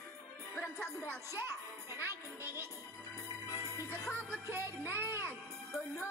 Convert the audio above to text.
But I'm talking about Shaq. Then I can dig it. He's a complicated man, but no.